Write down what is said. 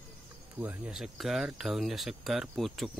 Buahnya segar, daunnya segar, pucuknya.